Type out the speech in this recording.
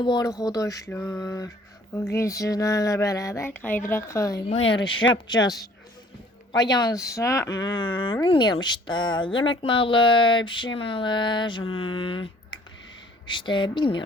Arkadaşlar. Bugün sizlerle beraber kaydırak kayma yarışı yapacağız. Kayansa bilmiyorum işte. Yemek mi alır, bir şey mi alır? İşte bilmiyorum.